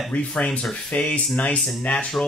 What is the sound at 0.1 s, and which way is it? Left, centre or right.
Speech, left.